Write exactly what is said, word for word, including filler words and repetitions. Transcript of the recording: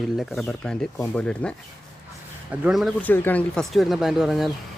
Rubber plant കോമ്പോയിൽ വരുന്ന അഗ്ലോണിമയെ കുറിച്ച് ചോദിക്കുകയാണെങ്കിൽ ഫസ്റ്റ് വരുന്ന പ്ലാന്റ് പറഞ്ഞാൽ.